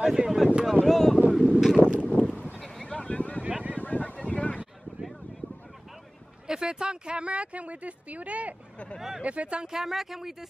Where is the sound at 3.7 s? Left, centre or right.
Left.